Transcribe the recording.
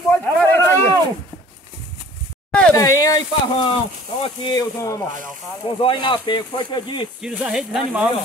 Boi de careta aí. Aí, Farrão. Estão aqui os homens. Com os olhos na pega. Foi o que eu disse. Tira as redes dos animais.